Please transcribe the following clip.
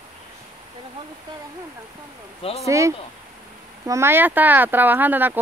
Pero solo ustedes andan, solo. Sí. Mamá ya está trabajando en la